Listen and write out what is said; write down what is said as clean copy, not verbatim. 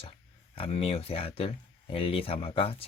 암미훗의 아들 엘리사마가.